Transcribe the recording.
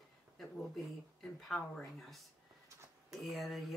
that will be empowering us.